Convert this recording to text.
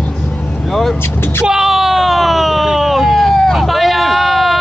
Wow! Fire!